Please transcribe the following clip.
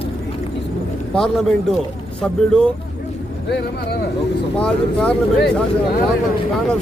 Parliament సభ్యుడు, మాజీ parliament.